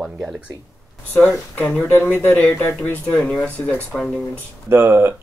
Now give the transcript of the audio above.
One galaxy. Sir, can you tell me the rate at which the universe is expanding? The